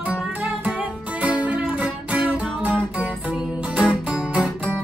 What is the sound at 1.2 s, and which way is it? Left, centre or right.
Music, right.